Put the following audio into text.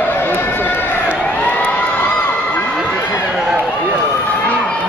As if you never met before. Yeah.